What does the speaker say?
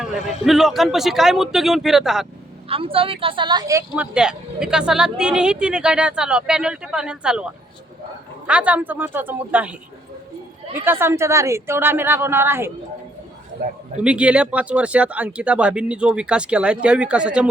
तुम्ही लोकांपाशी काय मुद्दे घेऊन फिरत आहात? आमचा विकासाला एक मत द्या. विकासाला तिन्ही तिन्ही गाड्या चालवा, panel to panel चालवा, हाच आमचा महत्वाचा मुद्दा आहे. विकास आमच्या दारी, तेवढा आम्ही राबवणार आहे. तुम्ही गेल्या 5 वर्षात अंकिता भाभींनी जो विकास केलाय त्या विकासाच्या